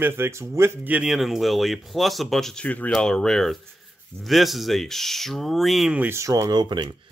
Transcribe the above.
Mythics with Gideon and Lily, plus a bunch of $2, $3 rares. This is a extremely strong opening.